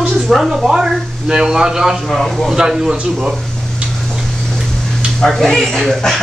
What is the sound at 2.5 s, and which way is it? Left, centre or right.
Speech, centre.